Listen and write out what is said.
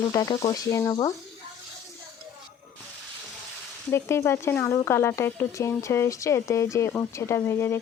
আলুটাকে কষিয়ে নেব। দেখতেই পাচ্ছেন আলুর কালারটা একটু চেঞ্জ হয়ে এসছে। এতে যে উচ্ছেটা ভেজে।